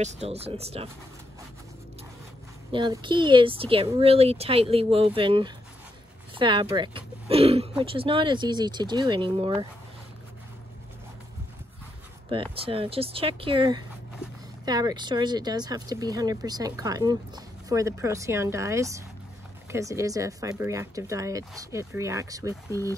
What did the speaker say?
Crystals and stuff. Now the key is to get really tightly woven fabric, which is not as easy to do anymore. But just check your fabric stores. It does have to be 100% cotton for the Procion dyes, because it is a fiber reactive dye. It reacts with the